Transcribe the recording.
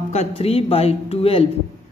आपका 3/12।